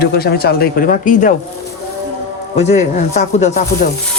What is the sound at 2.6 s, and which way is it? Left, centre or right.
Speech, left.